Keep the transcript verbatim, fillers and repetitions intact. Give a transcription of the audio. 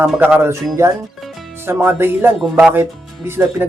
Magkakarelasyon dyan, sa mga dahilan kung bakit hindi sila pinag